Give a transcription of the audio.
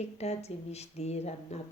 একটা জিনিস দিয়ে রান্না।